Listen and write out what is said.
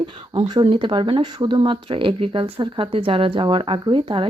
অংশ নিতে পারবে না। শুধুমাত্র এগ্রিকালচার খাতে যারা যাওয়ার আগ্রহী তারা।